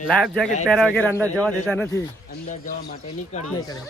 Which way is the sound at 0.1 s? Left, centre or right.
Centre.